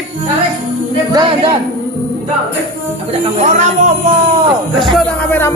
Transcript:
Dan. Aku tak kamera. Ora apa-apa. Wis tak kamera.